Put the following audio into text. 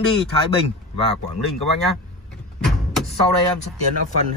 Đi Thái Bình và Quảng Ninh các bác nhá. Sau đây em sẽ tiến vào phần.